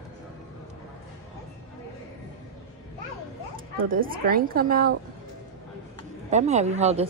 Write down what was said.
Will this screen come out? I'm going to have you hold this.